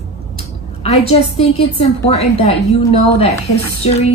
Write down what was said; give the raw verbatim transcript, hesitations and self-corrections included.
I just think it's important that you know that history.